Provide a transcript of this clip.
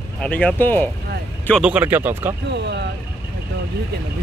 ありがとう。はい。今日はどこから来はったんですか？今日は、岐阜県の。